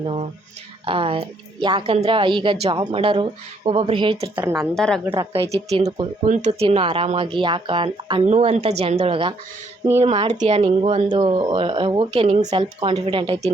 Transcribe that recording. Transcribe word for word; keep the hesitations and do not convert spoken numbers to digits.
ಯಾಕಂದ್ರೆ ಈಗ ಜಾಬ್ ಮಾಡೋರು ಒಬ್ಬೊಬ್ರು ಹೇಳ್ತಿರ್ತಾರೆ, ನಂದು ರಗಡ್ ರೊಕ್ಕ ಐತಿ, ತಿಂದು ಕುಂತು ತಿನ್ನು ಆರಾಮಾಗಿ, ಯಾಕೆ ಅನ್ನುವಂಥ ಜನ್ದೊಳಗೆ ನೀನು ಮಾಡ್ತೀಯ, ನಿನಗೂ ಒಂದು ಓಕೆ, ನಿಂಗೆ ಸೆಲ್ಫ್ ಕಾನ್ಫಿಡೆಂಟ್ ಐತಿ.